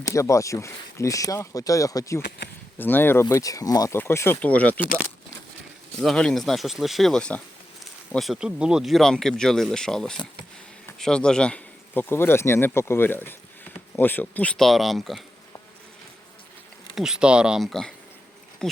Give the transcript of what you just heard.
Я бачив кліща, хоча я хотів з неї робити маток. Ось теж. Тут взагалі не знаю, щось лишилося. Ось тут було дві рамки бджоли лишалося. Зараз навіть поковиряюсь. Ні, не поковиряюсь. Ось о, пуста рамка. Пуста рамка.